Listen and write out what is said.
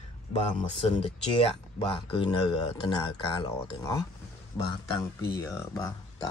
បាទម៉ាស៊ីនត្រជាក់បាទគឺនៅដំណើរការល្អទាំងអស់បាទតាំងពីបាទ។